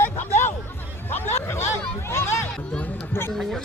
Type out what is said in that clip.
ทำเร็วทำเร็วแข็งแรงแข็งแรง ย้อนให้กับเพื่อน